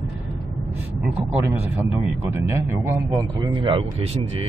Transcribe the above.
울컥거리면서 변동이 있거든요. 요거 한번 고객님이 알고 계신지.